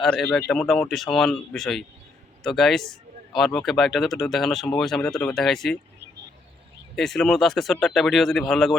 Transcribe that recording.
আর এই বাইকটা মোটামুটি সমান বিষয়। তো গাইস, আমার পক্ষে বাইকটা যতটুকু দেখানো সম্ভব হয়েছে আমি ততটুকু দেখাইছি। এই ছিল মূলত আজকে ছোট্ট একটা ভিডিও। যদি ভালো লাগে।